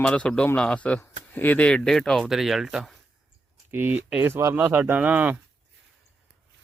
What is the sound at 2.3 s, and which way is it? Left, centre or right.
Speech, centre.